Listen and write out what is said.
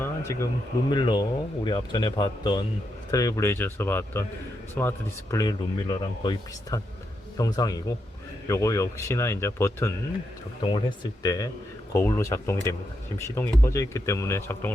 지금 룸미러, 우리 앞전에 봤던 트레일블레이저에서 봤던 스마트 디스플레이 룸미러랑 거의 비슷한 형상이고, 요거 역시나 이제 버튼 작동을 했을 때 거울로 작동이 됩니다. 지금 시동이 꺼져 있기 때문에 작동을